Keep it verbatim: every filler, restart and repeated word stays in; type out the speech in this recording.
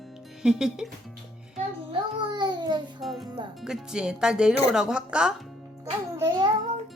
난 너무 엄마. 그치? 딸 내려오라고 할까? 난 내려올.